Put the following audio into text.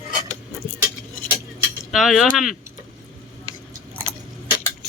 Rồi, vô hăm.